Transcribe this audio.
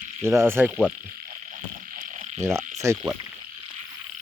นี่ละใส่ขวด นี่ละใส่ขวด